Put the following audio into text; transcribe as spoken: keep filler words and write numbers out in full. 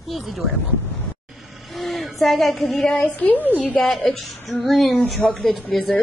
He's adorable. So I got cookie dough ice cream, you got extreme chocolate blizzard.